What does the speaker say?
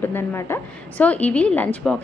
ఉంటుందన్నమాట. సో ఇవి lunch box.